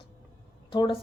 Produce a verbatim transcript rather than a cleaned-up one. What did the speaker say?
थोडंसं.